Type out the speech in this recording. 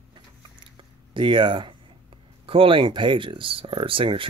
The quilling pages or signature.